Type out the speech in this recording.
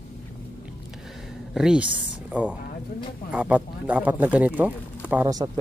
Reese. Oh. Apat na ganito para sa